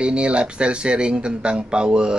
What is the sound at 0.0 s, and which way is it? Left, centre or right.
Speech, right.